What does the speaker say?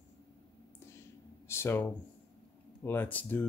So let's do